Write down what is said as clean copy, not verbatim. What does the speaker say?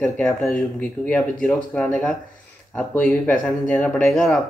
करके अपने रिज्यूम की, क्योंकि यहाँ पे जीरोक्स कराने का आपको ये भी पैसा नहीं देना पड़ेगा और।